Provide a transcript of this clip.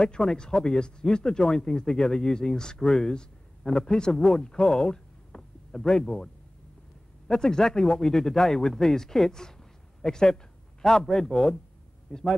Electronics hobbyists used to join things together using screws and a piece of wood called a breadboard. That's exactly what we do today with these kits, except our breadboard is made